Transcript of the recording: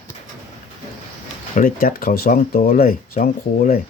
ก็เลยจัดเข้าสองตัวเลย สองคู่เลย